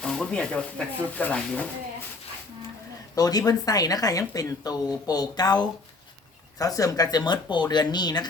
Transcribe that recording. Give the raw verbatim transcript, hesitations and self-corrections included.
ของคุณพี่อาจจะตักสุดกันหลังอยู่ ตัวที่เพิ่นใส่นะคะ ยังเป็นตัวโปรเก้า เขาเสื่อมกันจะเมิดโปรเดือนนี้นะคะ